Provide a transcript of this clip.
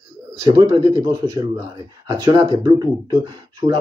Se voi prendete il vostro cellulare, azionate Bluetooth, sulla